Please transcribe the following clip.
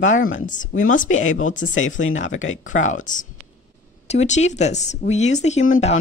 Environments, we must be able to safely navigate crowds. To achieve this, we use the human bounding